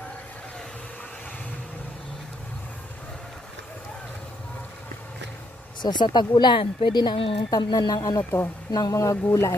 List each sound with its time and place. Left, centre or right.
5.8 s speech: left
8.2 s speech: left
8.7 s speech: left